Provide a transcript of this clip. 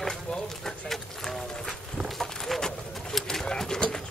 12 or 13?